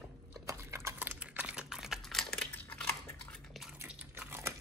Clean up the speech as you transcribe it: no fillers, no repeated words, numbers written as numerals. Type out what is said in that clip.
(no speech)